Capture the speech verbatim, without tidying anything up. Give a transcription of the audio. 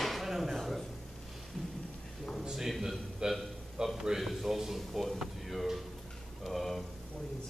I don't know. It would seem that that upgrade is also important to your, uh, Forty and